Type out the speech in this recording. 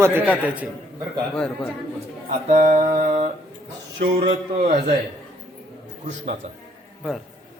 आहे का त्याची? बरं का? बर बर बर. आता शौरत ह्याचा आहे कृष्णाचा. बर.